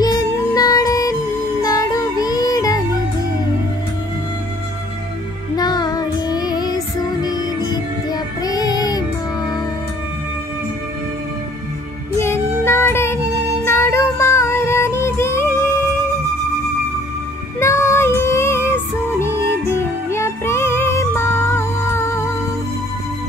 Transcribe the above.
ఎన్నడెన్నడు వీడనిది నా యేసుని నిత్య ప్రేమ. ఎన్నడెన్నడు మారనిది నా యేసుని దివ్య ప్రేమ.